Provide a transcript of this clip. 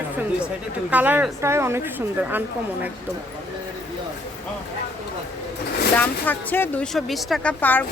সুন্দর, কালারটাই অনেক সুন্দর, আনকমন একদম। দাম থাকছে 220 টাকা পার।